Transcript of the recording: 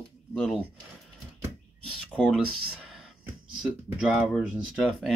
Little cordless drivers and stuff.